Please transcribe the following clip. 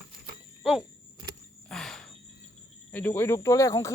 โอ้ ไอ้ดุกไอ้ดุกตัวแรกของคืน